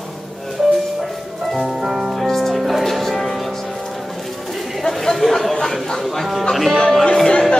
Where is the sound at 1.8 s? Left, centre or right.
Centre.